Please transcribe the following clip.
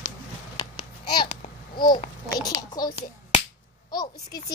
Oh, whoa, I can't close it. Oh, it's.